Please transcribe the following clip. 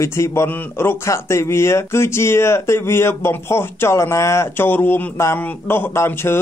ពិធីបុណ្យរុក្ខទិវាគឺជាទិវាបំផុសចលនាចូលរួមដាំដុះដើមឈើ។